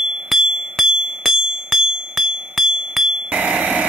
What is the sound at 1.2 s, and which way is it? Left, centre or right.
Music, centre.